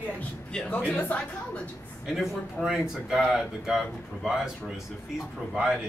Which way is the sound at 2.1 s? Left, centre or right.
Centre.